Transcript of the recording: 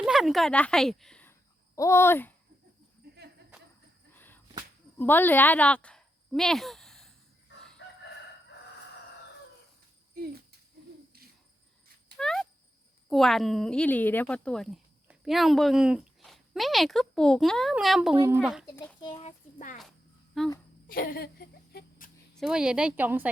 นั่นก็ได้ โอ้ย บ่เหลือดอก แม่ กวนอีหลีเด้อพ่อตัวนี่ พี่น้องเบิ่ง แม่คือปลูกงามงาม บ่งบ่ จะได้แค่ 50 บาท เอ้า สิว่าอย่าได้จองใส่